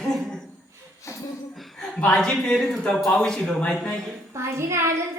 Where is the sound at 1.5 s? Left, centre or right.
Centre.